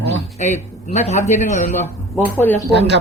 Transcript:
ไอ้มาถามเทียนนึงหน่อยมันบ่ บ่ คนละคน ยังครับ